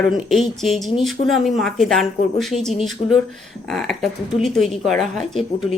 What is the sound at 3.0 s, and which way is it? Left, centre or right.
Speech, left.